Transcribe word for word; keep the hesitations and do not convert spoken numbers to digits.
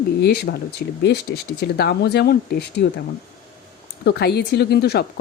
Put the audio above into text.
বেশ ভালো ছিল, বেশ টেস্টি ছিল, দামও যেমন টেস্টিও তেমন। তো খাইয়েছিল কিন্তু সব।